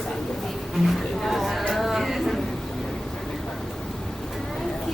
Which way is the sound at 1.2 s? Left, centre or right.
Centre.